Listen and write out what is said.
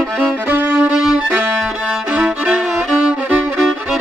(no speech)